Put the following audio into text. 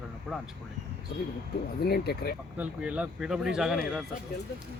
ಕೂಡ ಹಂಚ್ಕೊಳ್ಳಿಕ್ಕೆ. ಸರ್, ಇದು ಒಟ್ಟು 18 ಎಕರೆ. ಪಕ್ಕದಲ್ಲಿ ಎಲ್ಲ PWD ಜಾಗನೇ ಇರೋಂಥದ್ದು.